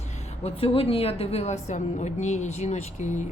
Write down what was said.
От сьогодні я дивилася одній жіночки.